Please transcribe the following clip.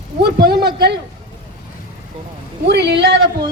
ஊர் பொதுமக்கள் ஊரில் இல்லாத போது.